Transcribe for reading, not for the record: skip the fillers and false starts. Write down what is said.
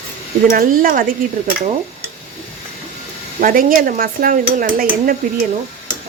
இது நல்லா வதக்கிட்டு இருக்கட்டும். வதங்கி அந்த மசாலாவும் இதுவும் நல்லா எண்ணெய் பிரியணும்.